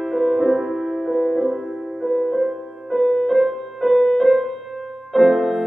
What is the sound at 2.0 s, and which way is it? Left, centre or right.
Music, right.